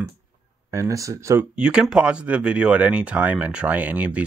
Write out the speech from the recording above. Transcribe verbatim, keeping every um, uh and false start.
And this is, so you can pause the video at any time and try any of these.